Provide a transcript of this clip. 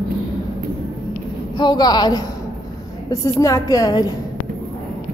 Oh God, this is not good.